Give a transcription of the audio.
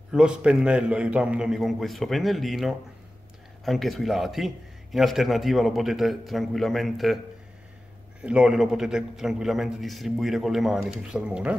Lo spennello aiutandomi con questo pennellino anche sui lati. In alternativa lo potete tranquillamente, l'olio lo potete tranquillamente distribuire con le mani sul salmone.